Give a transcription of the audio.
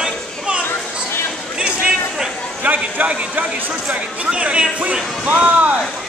Come on. Get his hamstring. Drag it, drag it, drag it, short drag it, short drag it, quick. 5.